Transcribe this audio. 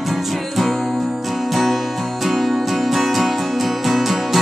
True.